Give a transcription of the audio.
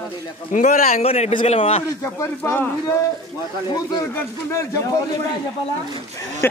ఇంకోరా ఇంకో నేర్పించుకోలేమా? చెప్పండి మీరే కూతురు కట్టుకున్నారు చెప్పండి.